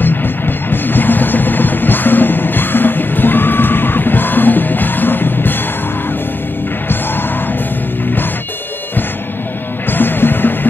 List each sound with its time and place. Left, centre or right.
0.0 s music: left
9.8 s music: left